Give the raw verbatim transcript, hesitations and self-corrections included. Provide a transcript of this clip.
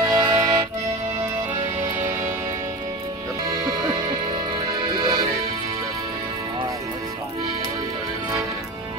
That cadence is definitely. All right, let's find the That is.